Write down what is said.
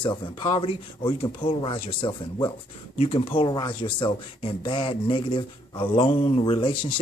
In poverty, or you can polarize yourself in wealth. You can polarize yourself in bad, negative, alone relationships.